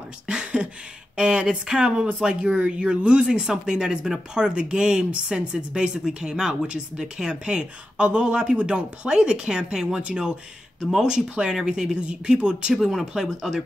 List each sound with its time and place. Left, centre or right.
0.3 s speech: right